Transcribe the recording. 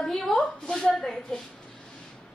तभी वो गुजर गए थे।